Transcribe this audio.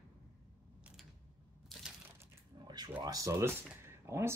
Alex Ross. So this, I want to